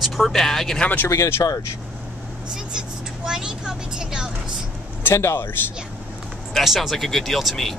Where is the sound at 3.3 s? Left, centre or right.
Centre.